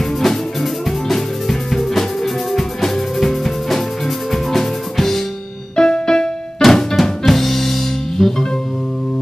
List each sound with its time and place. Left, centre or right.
0.0 s music: centre
5.8 s keyboard: centre
6.6 s music: centre